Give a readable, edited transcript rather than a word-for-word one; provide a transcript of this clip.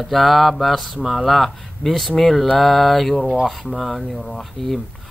Baca basmalah. Bismillahirrahmanirrahim.